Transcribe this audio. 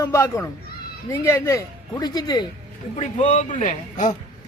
பார்க்கணும். நீங்க இந்த குடிச்சிட்டு இப்படி போகக்குள்ள.